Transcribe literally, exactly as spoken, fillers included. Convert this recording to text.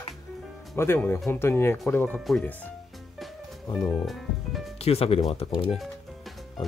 まあでもね、本当にね、これはかっこいいです。あの、旧作でもあったこのね、あ